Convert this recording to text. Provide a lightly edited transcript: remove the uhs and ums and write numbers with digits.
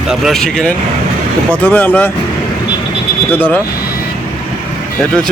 আপনারা শিখে নেন। তো প্রথমে আমরা এটা ধরো, এটা হচ্ছে।